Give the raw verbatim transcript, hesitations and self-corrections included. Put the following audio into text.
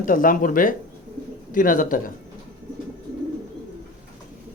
তাহলে দাম পড়বে তিন হাজার টাকা।